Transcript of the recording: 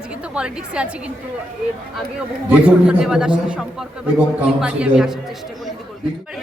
আজকে তো পলিটিক্সে আছি, কিন্তু এর আগেও বহু বছর ধরে দেবাদার সাথে সম্পর্ক এবং প্রত্যেকবারই আমি আসার চেষ্টা করি যদি কলকাতা।